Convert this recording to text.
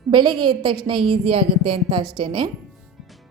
ಬೆಳಗ್ಗೆ ಎದ್ದ ತಕ್ಷಣ ಈಸಿ ಆಗುತ್ತೆ ಅಂತ ಅಷ್ಟೇ.